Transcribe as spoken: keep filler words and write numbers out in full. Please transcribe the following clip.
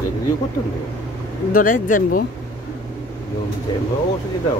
よかったんだよ。どれ？全部？全部は多すぎだ。